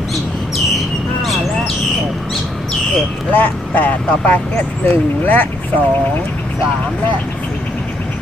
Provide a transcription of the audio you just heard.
4 5และ6 7และ8ต่อไปเนี่ย1และ2 3และ4